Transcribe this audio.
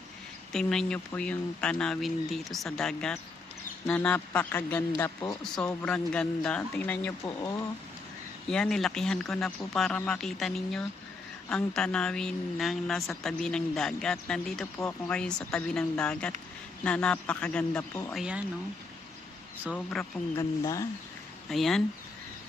Tingnan nyo po yung tanawin dito sa dagat na napakaganda po. Sobrang ganda. Tingnan nyo po, oh. Yan, nilakihan ko na po para makita ninyo ang tanawin ng nasa tabi ng dagat. Nandito po ako ngayon sa tabi ng dagat na napakaganda po. Ayan, oh. Sobra pong ganda. Ayan.